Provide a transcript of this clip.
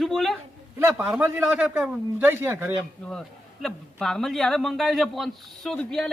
શું બોલે? એટલે ભારમલજી લાવે છે કે જઈશ અહીંયા ઘરે એમ. એટલે ભારમલજી હારે મંગાવ્યું છે 500 રૂપિયા.